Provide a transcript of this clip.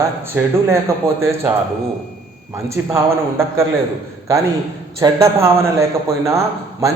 చెడు లేకపోతే చాలు, మంచి భావన ఉండక్కర్లేదు, కానీ చెడ్డ భావన లేకపోయినా.